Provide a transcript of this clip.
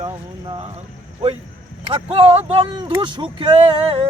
না। ওই থাকো বন্ধু সুখে।